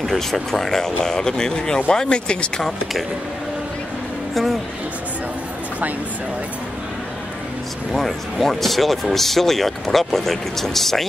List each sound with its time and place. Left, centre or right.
0.0 s speech: centre; by 2.6 s left
7.9 s speech: centre